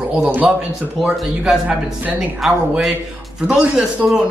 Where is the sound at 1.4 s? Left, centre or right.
Centre.